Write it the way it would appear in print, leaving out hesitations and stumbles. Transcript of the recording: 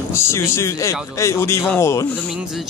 咻咻，哎哎，无敌风火轮。我的名字。